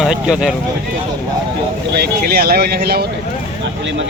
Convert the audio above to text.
77 રૂપિયા. એક થેલી લાવ્યો નથી, લાવો તો. આ થેલીમાં.